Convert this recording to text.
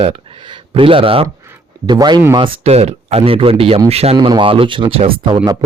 ప్రియులారా, divine master అనేటువంటి అంశాన్ని మనం ఆలోచన చేస్తూ ఉన్నప్పుడు.